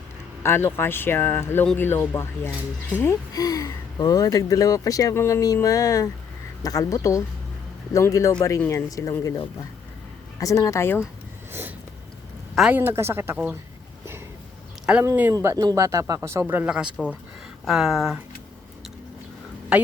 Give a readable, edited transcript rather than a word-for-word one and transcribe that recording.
Alocasia longiloba. Yan. Oh, nagdalawa pa siya, mga mima. Nakalbo to. Longiloba rin yan, si Longiloba. Asa na nga tayo? Ah, yung nagkasakit ako. Alam niyo yung nung bata pa ako, sobrang lakas ko. Ah,